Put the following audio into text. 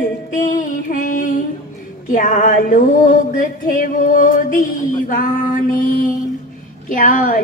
हैं। क्या लोग थे वो दीवाने, क्या।